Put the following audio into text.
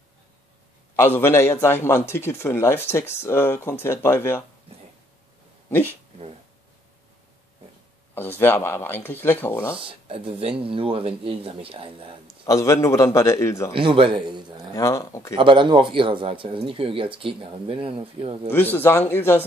Also wenn er jetzt, sag ich mal, ein Ticket für ein Live-Sex-Konzert bei wäre? Nee. Nicht? Nö. Also es wäre aber eigentlich lecker, oder? Also wenn Ilsa mich einladet. Also wenn nur dann bei der Ilsa. Nur bei der Ilsa, ja. Ja, okay. Aber dann nur auf ihrer Seite, also nicht mehr als Gegnerin, wenn dann auf ihrer Seite. Würdest du sagen, Ilsa ist